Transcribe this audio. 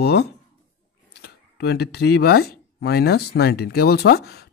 23 by -19। কেৱল চোৱা।